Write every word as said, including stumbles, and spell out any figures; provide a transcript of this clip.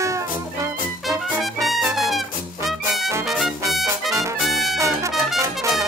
(no speech)